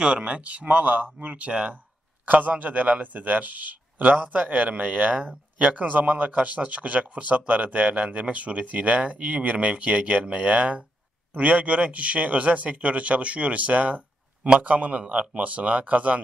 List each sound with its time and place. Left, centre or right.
0.0 s speech: right
0.4 s speech: right
1.1 s speech: right
2.2 s a man's voice: right